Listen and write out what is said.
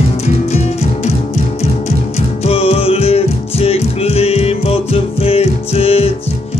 Politically motivated.